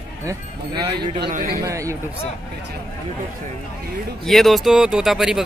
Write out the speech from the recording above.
मैं यूट्यूब से। ये दोस्तों तोतापरी।